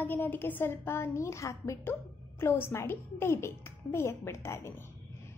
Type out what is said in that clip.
ಹಾಗೆಯೇ ಅದಕ್ಕೆ ಸ್ವಲ್ಪ ನೀರು ಹಾಕಿಬಿಟ್ಟು ಕ್ಲೋಸ್ ಮಾಡಿ ಬೇಯಕ್ಕೆ ಬಿಡ್ತಾ ಇದ್ದೀನಿ.